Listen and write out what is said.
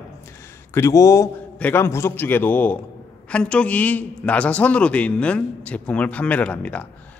그리고 배관 부속죽에도 한쪽이 나사선으로 되어 있는 제품을 판매를 합니다.